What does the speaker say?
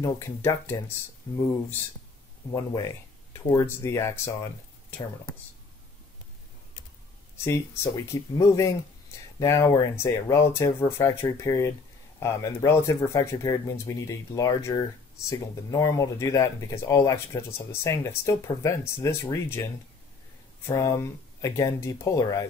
Conductance moves one way towards the axon terminals. See, so we keep moving. Now we're in, say, a relative refractory period. And the relative refractory period means we need a larger signal than normal to do that. And because all action potentials have the same, that still prevents this region from, again, depolarizing.